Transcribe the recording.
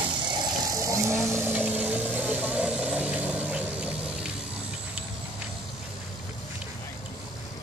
(no speech)